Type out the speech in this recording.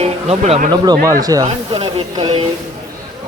નબળામાં નબળો માલ છે આ. 545.